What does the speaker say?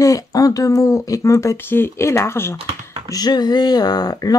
En deux mots et que mon papier est large, je vais